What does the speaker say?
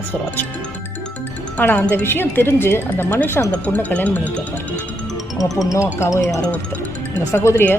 For வாட்சிங். ஆனால் அந்த விஷயம் தெரிஞ்சு அந்த மனுஷன் அந்த பொண்ணை கல்யாணம் பண்ணியிருக்காரு பாருங்க. அவங்க பொண்ணோ அக்காவோ யாரோ ஒருத்தர் அந்த சகோதரியை.